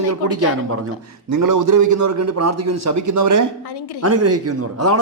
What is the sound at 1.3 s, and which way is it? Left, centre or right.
A man's voice, right.